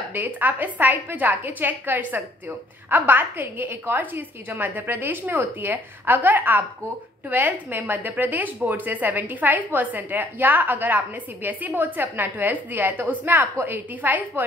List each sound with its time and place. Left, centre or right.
0.1 s a woman's voice: right